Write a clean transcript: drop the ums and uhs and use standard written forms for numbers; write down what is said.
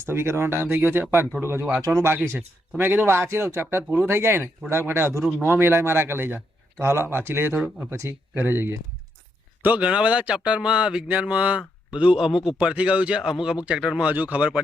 નાસ્તો બી કરવાનો ટાઈમ થઈ ગયો છે, પણ થોડુંક હજુ વાંચવાનું બાકી છે. તો મેં કીધું વાંચી લઉં, ચેપ્ટર પૂરું થઈ જાય ને, થોડાક માટે અધૂરું ન મેલાય મારા કલેજા. તો હાલો વાંચી લઈએ થોડું અને પછી ઘરે જઈએ. તો ઘણા બધા ચેપ્ટરમાં વિજ્ઞાનમાં બધું અમુક ઉપરથી ગયું છે, અમુક અમુક ચેપ્ટરમાં હજુ ખબર પડી.